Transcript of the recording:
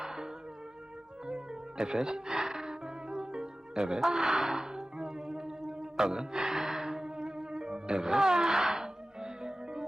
Nefes. Evet. Alın. Evet.